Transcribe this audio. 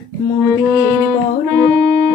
মোদের গরব।